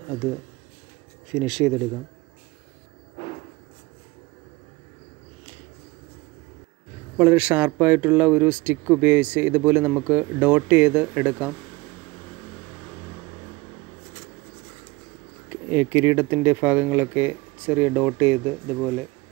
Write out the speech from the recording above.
അത് ഫിനിഷ് ചെയ്തെടുക്കാം. വളരെ ഷാർപ്പായിട്ടുള്ള ഒരു സ്റ്റിക്ക് ഉപയോഗിച്ച് ഇതുപോലെ നമുക്ക് ഡോട്ട് ചെയ്ത് എടുക്കാം. കിരീടത്തിന്റെ ഭാഗങ്ങളൊക്കെ ചെറിയ ഡോട്ട് ചെയ്ത് ഇതുപോലെ.